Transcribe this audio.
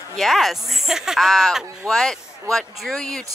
Yes. What drew you